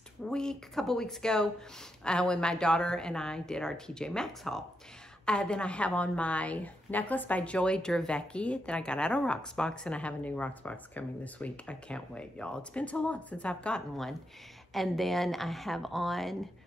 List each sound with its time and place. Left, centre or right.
0.3 s a woman's voice: centre